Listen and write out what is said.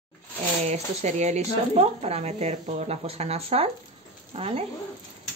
Esto sería el hisopo para meter por la fosa nasal, ¿vale?